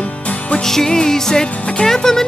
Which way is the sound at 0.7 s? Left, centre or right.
Centre.